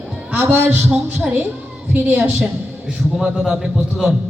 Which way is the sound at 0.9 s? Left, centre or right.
Centre.